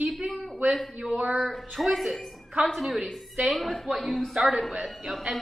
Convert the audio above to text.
Keeping with your choices, continuity, staying with what you started with, and